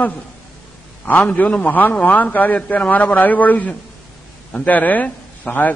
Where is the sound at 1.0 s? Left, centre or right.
Left.